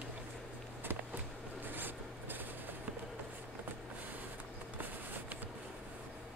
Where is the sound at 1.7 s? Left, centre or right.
Right.